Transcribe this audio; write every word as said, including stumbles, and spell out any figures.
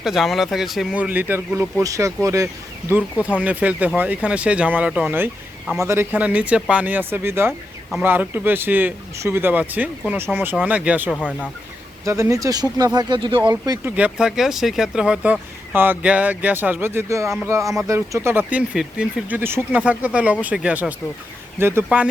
একটা ঝামেলা থাকে, সেই মূর লিটারগুলো পরিষ্কার করে দূর কোথাও নিয়ে ফেলতে হয়। এখানে সেই ঝামেলাটাও নেই। আমাদের এখানে নিচে পানি আছে বিধায় আমরা আরেকটু বেশি সুবিধা পাচ্ছি, কোনো সমস্যা হয় না, গ্যাসও হয় না। যাদের নিচে শুকনা থাকে, যদি অল্প একটু গ্যাপ থাকে, সেই ক্ষেত্রে হয়তো গ্যাস আসবে। যেহেতু আমরা আমাদের উচ্চতাটা তিন ফিট, তিন ফিট যদি শুকনা থাকতো তাহলে অবশ্যই গ্যাস আসতো। যেহেতু পানি।